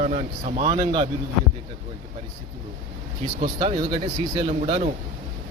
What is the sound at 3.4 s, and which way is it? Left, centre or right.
Speech, right.